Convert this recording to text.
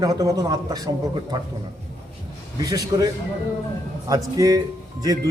হতে পারতো না, আত্মার সম্পর্ক থাকতো না। বিশেষ করে আজকে যে দুই